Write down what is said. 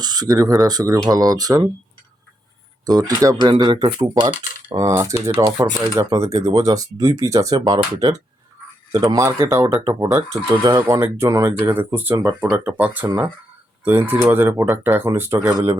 শিকারি ভাইরা, আশা করি ভালো আছেন। তো টিকা ব্র্যান্ডের একটা টু পার্ট আজকে যেটা অফার প্রাইস আপনাদেরকে দেবো, জাস্ট দুই পিস আছে 12 ফিটের। তো এটা মার্কেট আউট একটা প্রোডাক্ট। তো যাই হোক, অনেকজন অনেক জায়গাতে খুঁজছেন, বাট প্রোডাক্টটা পাচ্ছেন না। তো N3 বাজারে প্রোডাক্টটা এখন স্টক অ্যাভেলেবেল।